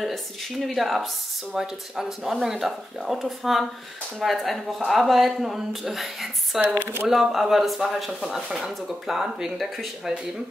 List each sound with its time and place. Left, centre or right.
0.0 s speech: centre
6.8 s speech: right
7.1 s speech: centre